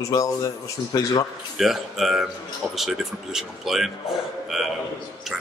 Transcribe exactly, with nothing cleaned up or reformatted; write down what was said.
As well, uh, must be pleased with that. Yeah, um, obviously a different position I'm playing. Um, trying.